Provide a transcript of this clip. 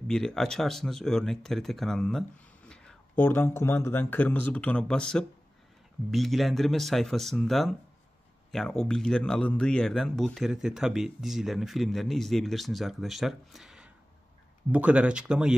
1'i açarsınız, örnek TRT kanalını. Oradan kumandadan kırmızı butona basıp bilgilendirme sayfasından, yani o bilgilerin alındığı yerden bu TRT Tabi dizilerini, filmlerini izleyebilirsiniz arkadaşlar. Bu kadar açıklama.